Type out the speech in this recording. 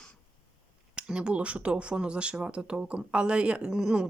Не було що того фону зашивати толком. Але я, ну,